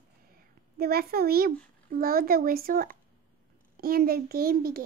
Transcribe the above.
The referee blew the whistle and the game began.